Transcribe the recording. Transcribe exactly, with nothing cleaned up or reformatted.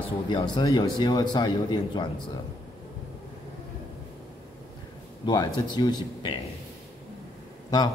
缩掉，甚至有些会再有点转折。来，这就是平。那。